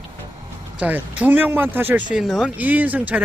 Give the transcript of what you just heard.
자, 두 명만 타실 수 있는 2인승 차량.